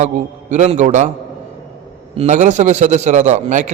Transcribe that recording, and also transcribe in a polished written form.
ಹಾಗೂ ವೀರನ್ಗೌಡ, ನಗರಸಭೆ ಸದಸ್ಯರಾದ.